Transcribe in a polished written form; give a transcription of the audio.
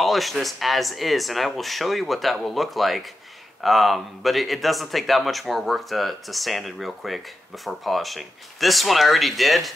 Polish this as is, and I will show you what that will look like. But it doesn't take that much more work to sand it real quick before polishing. This one I already did.